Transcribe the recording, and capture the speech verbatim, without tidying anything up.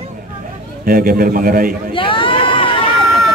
Ya, Gembel Manggarai. Ya.